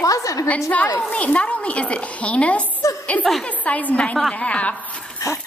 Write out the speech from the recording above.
Wasn't her choice. Not only is it heinous, it's like a size 9.5.